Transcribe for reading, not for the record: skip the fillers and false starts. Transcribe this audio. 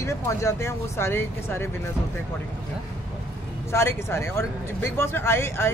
में पहुंच जाते हैं वो सारे के सारे विनर्स होते हैं according to me, सारे के सारे। और बिग बॉस में आई।